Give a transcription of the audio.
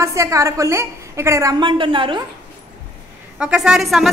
సమస్య కారకుల్ని ఇక్కడికి రమ్మంటున్నారు. ఒకసారి.